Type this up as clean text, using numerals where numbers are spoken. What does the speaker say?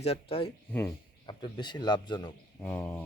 জাতটাই আপনার বেশি লাভজনক। ও।